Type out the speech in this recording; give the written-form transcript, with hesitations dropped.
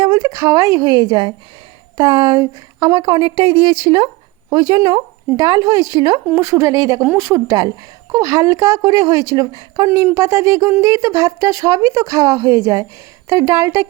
বলতে খাওয়াই হয়ে যায়। তা আমাকে অনেকটাই দিয়েছিল, ওই জন্য ডাল হয়েছিল মুসুর ডাল। এই দেখো মুসুর ডাল খুব হালকা করে হয়েছিল, কারণ নিম পাতা বেগুন দিয়েই তো ভাতটা সবই তো খাওয়া হয়ে যায়। তাই ডালটা।